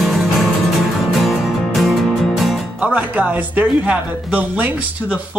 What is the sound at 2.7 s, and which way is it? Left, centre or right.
Speech, centre.